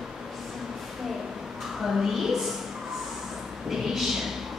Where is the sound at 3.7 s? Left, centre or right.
Centre.